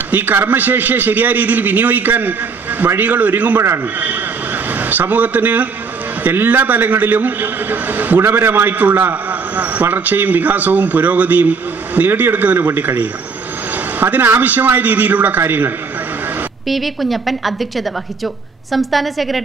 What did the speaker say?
ഈ കർമ്മശേഷിയെ ശരിയായ രീതിയിൽ വിനിയോഗിക്കാൻ വഴികൾ ഒരുങ്ങുമ്പോഴാണ് സമൂഹത്തിന് എല്ലാ തലങ്ങളിലും ഗുണപരമായിട്ടുള്ള വളർച്ചയും വികാസവും പുരോഗതിയും നേടിയെടുക്കുന്നതിന് വേണ്ടി കഴിയുക. അതിനാവശ്യമായ രീതിയിലുള്ള കാര്യങ്ങൾ. PV Kunjappan അധ്യക്ഷത വഹിച്ചു. സംസ്ഥാന സെക്രട്ടറി.